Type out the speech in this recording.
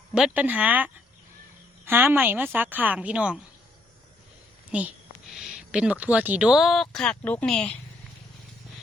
เบิดปัญหา หาไม้มาสักข้างพี่น้อง นี่ เป็นบักถั่วที่ดกคักดกแน่